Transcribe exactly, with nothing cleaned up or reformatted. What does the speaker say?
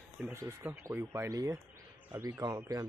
बिना से उसका कोई उपाय नहीं है। अभी गांव के अंदर।